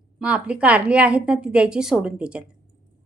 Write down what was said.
मग आपली कारली आहेत ना, ती द्यायची सोडून त्याच्यात.